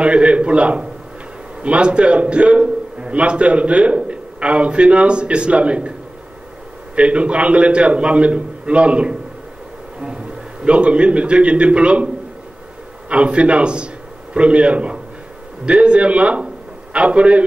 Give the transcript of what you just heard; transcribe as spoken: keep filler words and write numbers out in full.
Wiyete Pular master deux, master deux en finance islamique. Eyyi, ɗum ko Angleterre mbaɗmi ɗum, Londres. Donc min mbiɗa jogui diplôme en finance premièrement. Deuxièmement, après.